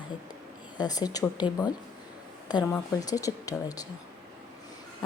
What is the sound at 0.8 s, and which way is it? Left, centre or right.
Speech, centre.